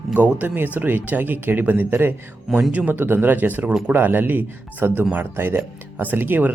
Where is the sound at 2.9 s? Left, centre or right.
Right.